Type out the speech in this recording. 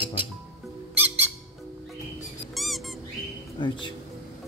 Aici.